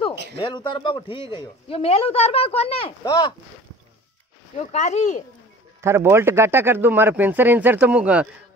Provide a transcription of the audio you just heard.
Mail उतारबा को ठीक है यो। यो मेल उतारबा कोने? तो? यो कारी। थारे बोल्ट गाटा कर दूं, मारे पेंसर इंसर तो मु।